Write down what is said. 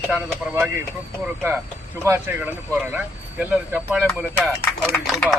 ದೇವಸ್ಥಾನದ ಪರವಾಗಿ ಹೃತ್ಪೂರ್ವಕ ಶುಭಾಶಯಗಳನ್ನು ಕೋರೋಣ. ಎಲ್ಲರೂ ಚಪ್ಪಾಳೆ ಮೂಲಕ ಅವರಿಗೆ ಶುಭ.